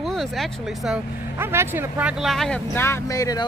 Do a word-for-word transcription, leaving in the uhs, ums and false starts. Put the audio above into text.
Woods, actually. So I'm actually in the parking lot. I have not made it over.